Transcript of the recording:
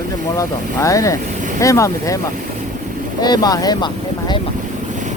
뭔지 몰라도. 아니네. 해마입니다, 해마. 해마, 해마, 해마, 해마.